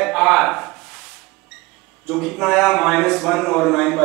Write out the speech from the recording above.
Are जो कितना आया -1 और 9।